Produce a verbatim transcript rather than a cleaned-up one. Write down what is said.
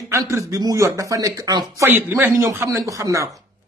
Entreprise bi mu yor dafa nekk en faillite. Li may wax ni ñoom xam nañ ko, xam naa ko.